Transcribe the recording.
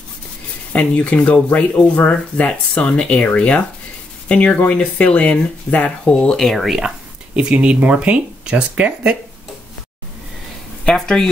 And you can go right over that sun area, and you're going to fill in that whole area. If you need more paint, just grab it. After you